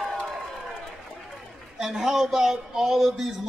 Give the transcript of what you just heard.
And how about all of these